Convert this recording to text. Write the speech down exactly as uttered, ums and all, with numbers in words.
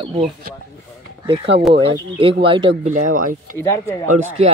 वो देखा वो है एक वाइट और ब्लैक वाइट इधर से और उसके।